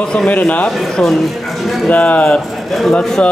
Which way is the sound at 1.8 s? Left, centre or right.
Left.